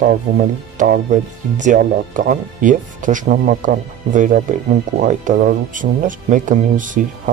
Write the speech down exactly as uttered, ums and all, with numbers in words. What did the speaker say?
Արվում են տարբեր իդեալական եւ թշնամական վերաբերմունք ու հայտարարություններ մեկը մյուսի։